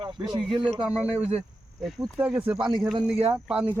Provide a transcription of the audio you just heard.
বেশি গেলে তার মানে ওই যে কুত্তা গেছে পানি খাবেন নিগিয়া পানি।